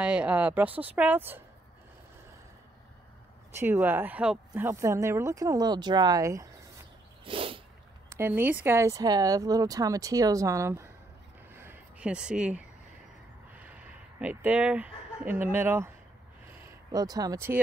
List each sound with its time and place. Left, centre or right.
0.0 s speech: centre
3.5 s speech: centre
7.2 s sneeze: right
8.1 s speech: centre
11.5 s a sound: centre
13.6 s speech: centre
16.9 s speech: centre